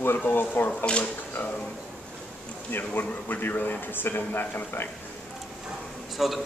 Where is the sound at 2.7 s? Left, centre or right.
Left.